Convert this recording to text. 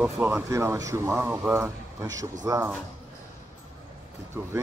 פלורנטין המשומר והמשוחזר, כיתובים.